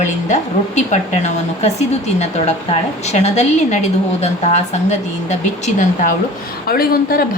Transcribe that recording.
ಅವಳಿಂದ ರೊಟ್ಟಿ ಪಟ್ಟಣವನ್ನು ಕಸಿದು ತಿನ್ನತೊಡಗ್ತಾಳೆ. ಕ್ಷಣದಲ್ಲಿ ನಡೆದು ಹೋದಂತಹ ಸಂಗತಿಯಿಂದ ಬೆಚ್ಚಿದಂತಹ ಅವಳು, ಅವಳಿಗೊಂಥರ.